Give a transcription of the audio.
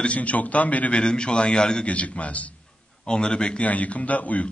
İçin çoktan beri verilmiş olan yargı gecikmez. Onları bekleyen yıkım da.